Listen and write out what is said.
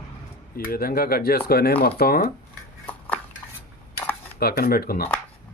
ఈ విధంగా కట్ చేసుకొని మొత్తం పక్కన పెట్టుకుందాం.